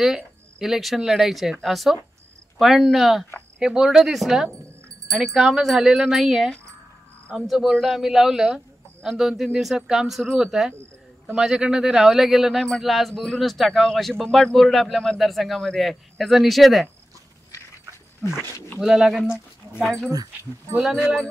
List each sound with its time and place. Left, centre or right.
0.0 s speech: centre
18.8 s speech: centre
20.1 s speech: right
20.7 s speech: centre